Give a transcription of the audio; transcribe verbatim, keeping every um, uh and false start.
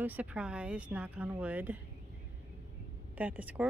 Surprised, knock on wood, that the squirrel